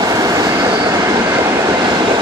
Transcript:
(no speech)